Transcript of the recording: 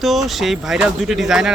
তো সেই ভাইরাল দুটো ডিজাইনার।